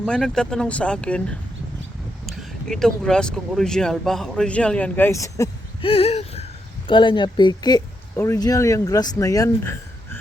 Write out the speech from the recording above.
May nagtatanong sa akin, itong grass kung original ba? Original yan, guys. Kala niya peke. Original yung grass na yan.